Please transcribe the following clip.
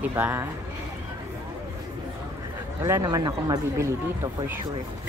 Diba? Wala naman akong mabibili dito for sure.